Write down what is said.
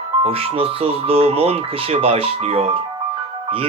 Hoşnutsuzluğumun kışı başlıyor. Bir